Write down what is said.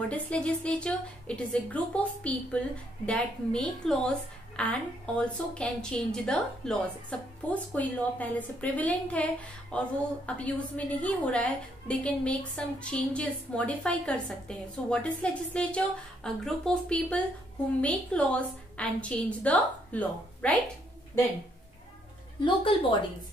What is legislature? It is a group of people that make laws and also can change the laws. Suppose कोई law पहले से prevalent है और वो अब use में नहीं हो रहा है, they can make some changes, modify कर सकते हैं. So what is legislature? A group of people who make laws and change the law, right? Then local bodies.